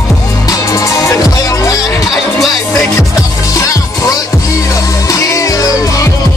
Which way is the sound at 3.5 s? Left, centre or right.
Left.